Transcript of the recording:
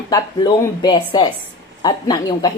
Tatlong beses at ng iyong.